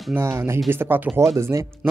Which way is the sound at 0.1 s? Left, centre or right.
Right.